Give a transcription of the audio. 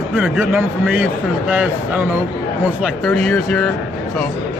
It's been a good number for me for the past, I don't know, almost like 30 years here. So.